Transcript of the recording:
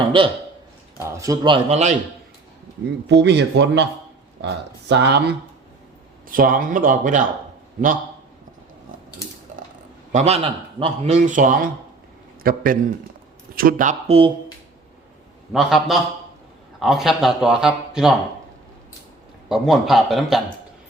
องเด้อ ชุดร้อยมาไล่ ปูมีเหตุผลเนาะ 32มันออกไปแล้วเนาะ ประมาณนั้นเนาะ12ก็เป็น ชุดดับปู เนาะครับเนาะ เอาแคปหน้าจอครับพี่น้อง ประมวลภาพไปน้ำกัน